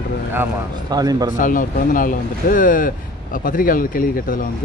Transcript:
ஆமாம், ஸ்டாலின் அவர் பிறந்த நாளில் வந்துட்டு பத்திரிகையாளர் கேள்வி கேட்டதில் வந்து.